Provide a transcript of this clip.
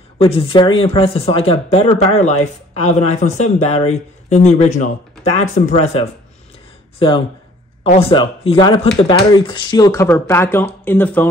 which is very impressive. So I got better battery life out of an iPhone 7 battery than the original. That's impressive. So also, you got to put the battery shield cover back on in the phone.